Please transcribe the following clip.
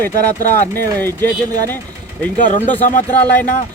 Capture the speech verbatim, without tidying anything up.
ఇతరత్ర అన్నీ ఇది చేసింది. కానీ ఇంకా రెండు సంవత్సరాలైనా.